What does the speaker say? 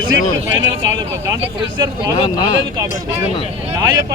Final కాదు, దాంట్లో procedure follow కాలేదు కాబట్టి న్యాయ.